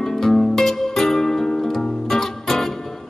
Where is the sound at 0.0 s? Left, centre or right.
Centre.